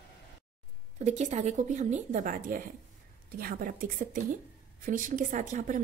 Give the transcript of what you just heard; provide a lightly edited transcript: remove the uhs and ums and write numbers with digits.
तो देखिए इस धागे को भी हमने दबा दिया है। तो यहाँ पर आप देख सकते हैं फिनिशिंग के साथ यहाँ पर।